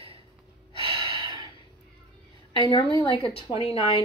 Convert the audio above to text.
I normally like a 29